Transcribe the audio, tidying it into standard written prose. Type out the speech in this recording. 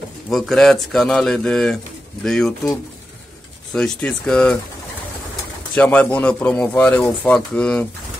Vă creați canale de YouTube, să știți că cea mai bună promovare o fac.